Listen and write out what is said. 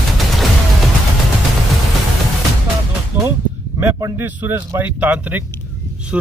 दोस्तों, मैं पंडित सुरेश भाई तांत्रिक।